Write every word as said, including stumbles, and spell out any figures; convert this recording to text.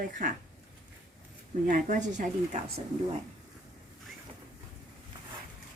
ค่ะ คุณยายก็จะใช้ดินเก่าเสริมด้วย